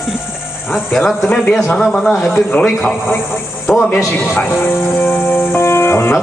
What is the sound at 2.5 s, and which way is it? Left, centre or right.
Speech, left.